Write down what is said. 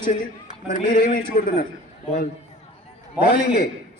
వచ్చింది. మరి మీరు ఏమి ఎంచుకుంటున్నారు? బౌలింగే.